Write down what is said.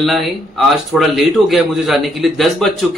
है। आज थोड़ा लेट हो गया मुझे जाने के लिए, 10 बज चुके।